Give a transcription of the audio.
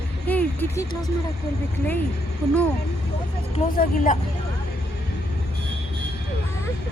ಏ, ಕಿಟಕಿ ಕ್ಲೋಸ್ ಮಾಡಕ್ಕೆ ಹೇಳ್ಬೇಕಲೇ. ಕ್ಲೋಸ್ ಆಗಿಲ್ಲ.